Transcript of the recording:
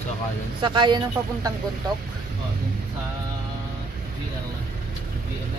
Sakayan. Sakayan ng papuntang Bontoc. Oh, sa GL na. GL.